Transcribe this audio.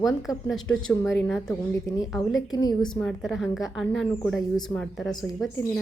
1 ಕಪ್ನಷ್ಟು ಚುಮ್ಮರಿನ ತೊಗೊಂಡಿದ್ದೀನಿ. ಅವಲಕ್ಕಿನೂ ಯೂಸ್ ಮಾಡ್ತಾರೆ, ಹಂಗೆ ಅನ್ನನೂ ಕೂಡ ಯೂಸ್ ಮಾಡ್ತಾರೆ. ಸೊ ಇವತ್ತಿನ ದಿನ.